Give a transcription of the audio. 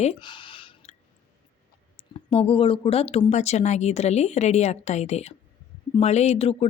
ಮೊಗ್ಗುಗಳು ಕೂಡ ತುಂಬ ಚೆನ್ನಾಗಿ ಇದರಲ್ಲಿ ರೆಡಿ ಆಗ್ತಾ ಇದೆ. ಮಳೆ ಇದ್ದರೂ ಕೂಡ.